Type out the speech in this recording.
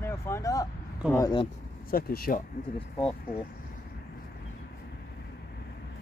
We'll find out. Come on. Right then, second shot into this par 4.